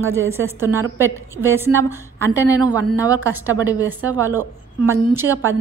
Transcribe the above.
చేసేస్తున్నారు. వేసిన అంటే నేను 1 అవర్ కష్టపడి వేస్తే వాళ్ళు మంచిగా 10.